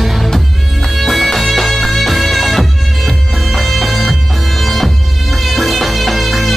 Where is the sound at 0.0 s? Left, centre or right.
Centre.